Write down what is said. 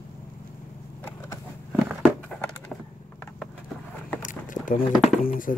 Tratamos de que comience.